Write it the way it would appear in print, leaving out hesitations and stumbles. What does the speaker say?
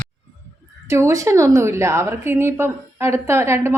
ട്യൂഷനൊന്നുമില്ല അവർക്ക്. ഇനിയിപ്പം അടുത്ത 2.